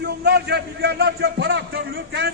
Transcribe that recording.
Milyonlarca, milyarlarca para aktarılıyorken.